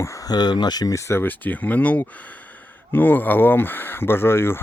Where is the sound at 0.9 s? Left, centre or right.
Left.